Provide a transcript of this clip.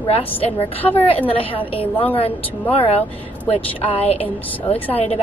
Rest and recover, and then I have a long run tomorrow, which I am so excited about.